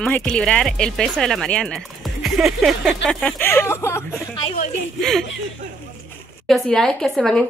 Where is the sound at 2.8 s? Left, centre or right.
Centre.